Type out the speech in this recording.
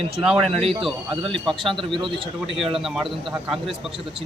ಚುನಾವಣೆ ನಡೆಯಿತು, ಅದರಲ್ಲಿ ಪಕ್ಷಾಂತರ ವಿರೋಧಿ ಚಟುವಟಿಕೆಗಳನ್ನು ಮಾಡಿದಂತಹ ಕಾಂಗ್ರೆಸ್ ಪಕ್ಷದ.